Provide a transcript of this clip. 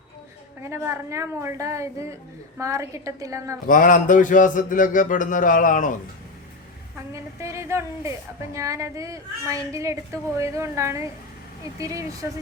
അങ്ങനെ പറഞ്ഞാൽ മോളുടെ ഇത് മാറിക്കിട്ടത്തില്ലെന്ന്. അപ്പോൾ അങ്ങനെ അന്ധവിശ്വാസത്തിലൊക്കെ പെടുന്ന ഒരാളാണോ അത്? അങ്ങനത്തെ ഒരു ഇതുണ്ട്. അപ്പം ഞാനത് മൈൻഡിലെടുത്ത് പോയത് കൊണ്ടാണ് ഇത്തിരി.